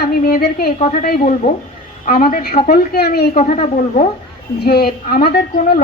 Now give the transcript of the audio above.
আমি মেয়েদেরকে এই কথাটাই বলবো, আমাদের সকলকে আমি এই কথাটা বলবো যে আমাদের কোনো